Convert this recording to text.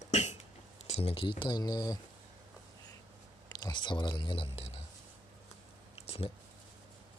爪切りたいね。あ、触られるの嫌なんだよな。爪。